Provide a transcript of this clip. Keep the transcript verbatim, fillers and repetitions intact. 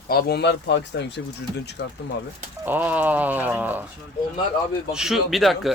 Abi onlar Pakistan yüksek uçucu, dün çıkarttım abi. Aa. Onlar abi bak. Şu bir dakika.